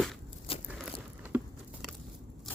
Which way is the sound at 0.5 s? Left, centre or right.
Left.